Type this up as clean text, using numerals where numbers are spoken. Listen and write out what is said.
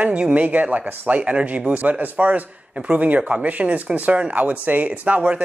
And you may get like a slight energy boost, but as far as improving your cognition is concerned, I would say it's not worth it.